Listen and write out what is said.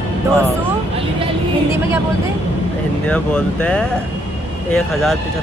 200 हिंदी में क्या बोलते हैं? हिंदी में बोलते हैं 1075।